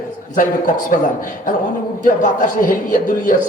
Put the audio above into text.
যাইবে কক্সবাজার। আর অনেক উঠে বাতাসে হেলিয়া দুলিয়া।